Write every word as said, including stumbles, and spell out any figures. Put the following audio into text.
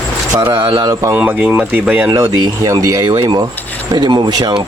Para lalo pang maging matibay yan, Lodi, yung D I Y mo, pwede mo siyang